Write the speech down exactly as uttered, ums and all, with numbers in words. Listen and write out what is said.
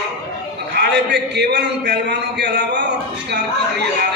अखाड़े पे केवल उन पहलवानों के अलावा और पुरस्कार के लिए।